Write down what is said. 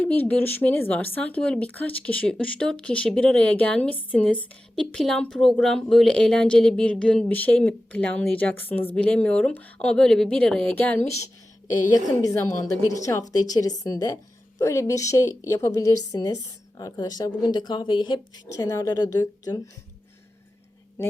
Bir görüşmeniz var. Sanki böyle birkaç kişi, 3-4 kişi bir araya gelmişsiniz. Bir plan program, böyle eğlenceli bir gün bir şey mi planlayacaksınız bilemiyorum. Ama böyle bir araya gelmiş yakın bir zamanda, 1-2 hafta içerisinde böyle bir şey yapabilirsiniz. Arkadaşlar bugün de kahveyi hep kenarlara döktüm.